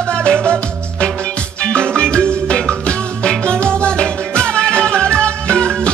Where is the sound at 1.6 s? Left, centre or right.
Centre.